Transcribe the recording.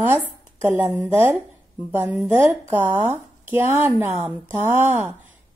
मस्त कलंदर बंदर का क्या नाम था?